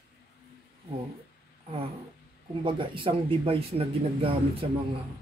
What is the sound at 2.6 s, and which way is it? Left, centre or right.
Speech, right.